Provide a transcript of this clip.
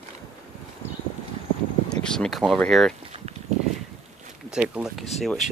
Let me come over here and take a look and see what she